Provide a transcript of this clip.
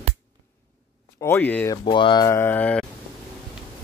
Oh yeah, boy.